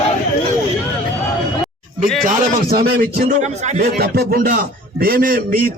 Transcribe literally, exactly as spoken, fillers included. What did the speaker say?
మీకు చాలా మాకు సమయం ఇచ్చిండ్రు. మేము తప్పకుండా మేమే మీ.